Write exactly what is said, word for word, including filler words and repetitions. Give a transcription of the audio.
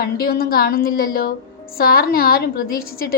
വണ്ടിയൊന്നും കാണുന്നില്ലല്ലോ. സാറിനെ ആരും പ്രതീക്ഷിച്ചിട്ട്.